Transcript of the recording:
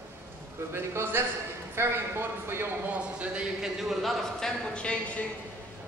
But because that's very important for young horses, that you can do a lot of tempo changing.